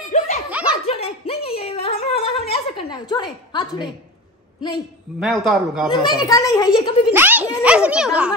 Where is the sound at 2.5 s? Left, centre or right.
Centre.